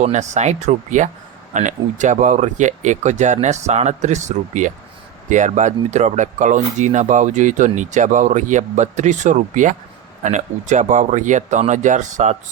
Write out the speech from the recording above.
60 રૂપિયા અને ઊંચા ભાવ રહ્યા 1037 રૂપિયા. ત્યારબાદ મિત્રો, આપણે કલોંજીના ભાવ જોઈએ તો નીચા ભાવ રહ્યા 3200 રૂપિયા અને ઊંચા ભાવ રહ્યા 3700.